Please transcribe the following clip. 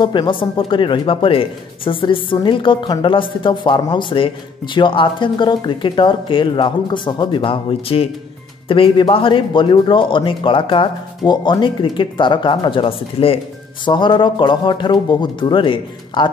ପ୍ରେମ ସମ୍ପର୍କରେ ରହିବା ପରେ ଶେଷରେ ସୁନୀଲଙ୍କ ଖଣ୍ଡଲାସ୍ଥିତ ଫାର୍ମ ହାଉସ୍ରେ ଝିଅ ଆଥିୟାଙ୍କର କ୍ରିକେଟର କେଏଲ୍ ରାହୁଲଙ୍କ ସହ ବିବାହ ହୋଇଛି। ତେବେ ଏହି ବିବାହରେ ବଲିଉଡର ଅନେକ କଳାକାର ଓ ଅନେକ କ୍ରିକେଟ ତାରକା ନଜର ଆସିଥିଲେ। ସହରର କଳହଠାରୁ ବହୁ ଦୂରରେ।